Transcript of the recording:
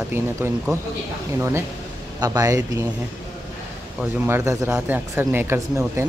हैं तो इनको इन्होंने अबाए दिए हैं। और जो मर्द हज़रात हैं अक्सर नेकर्स में होते हैं।